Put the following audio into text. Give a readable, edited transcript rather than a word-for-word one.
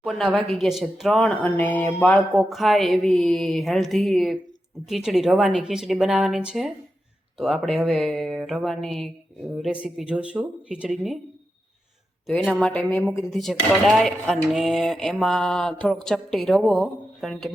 બપોરના વાગી ગયા છે 3 અને બાળકો ખાય એવી હેલ્ધી ખીચડી, રવાની ખીચડી બનાવવાની છે. તો આપણે હવે રવાની રેસીપી જોશું ખીચડીની. તો એના માટે મેં મૂકી દીધી છે કડાઈ અને એમાં થોડોક ચપટી રવો, કારણ કે